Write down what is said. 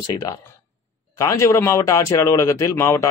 செய்தார். காஞ்சிபுரம் மாவட்ட ஆட்சியர் அலுவலகத்தில் மாவட்ட